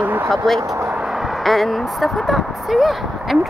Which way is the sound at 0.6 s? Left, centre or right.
Right.